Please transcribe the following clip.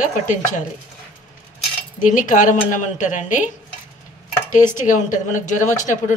పట్టించాలి. దీన్ని కారం అన్నం అంటారండి. టేస్టీగా ఉంటుంది. మనకు జ్వరం వచ్చినప్పుడు.